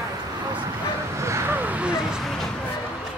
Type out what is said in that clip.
Tam budeš.